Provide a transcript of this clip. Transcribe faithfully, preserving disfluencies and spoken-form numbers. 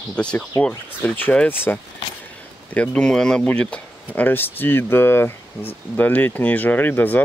До сих пор встречается. Я думаю, она будет расти до, до летней жары, до